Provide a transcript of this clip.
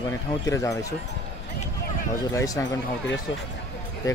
गर्ने ठाउँतिर जाँदैछु। हजुरलाई स्नान गर्ने ठाउँतिर यसो।